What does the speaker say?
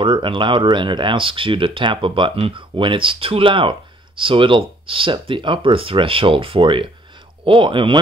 And louder, and it asks you to tap a button when it's too loud. So it'll set the upper threshold for you. Oh, and